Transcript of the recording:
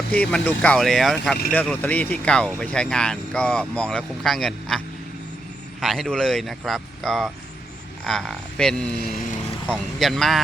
ที่มันดูเก่าแล้วนะครับ เลือกโรตารี่ที่เก่าไปใช้งานก็มองแล้วคุ้มค่าเงินอ่ะ หาให้ดูเลยนะครับ ก็ เป็น ของยันมา